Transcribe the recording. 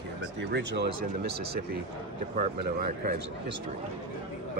Here, but the original is in the Mississippi Department of Archives and History.